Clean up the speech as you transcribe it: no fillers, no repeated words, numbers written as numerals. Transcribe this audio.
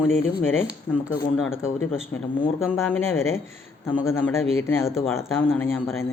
മൂലയിലും വരെ നമുക്ക് കൊണ്ടു നടക്കാം, ഒരു പ്രശ്നമില്ല. മൂർഖൻ പാമ്പിനെ വരെ നമുക്ക് നമ്മുടെ വീട്ടിനകത്ത് വളർത്താമെന്നാണ് ഞാൻ പറയുന്നത്.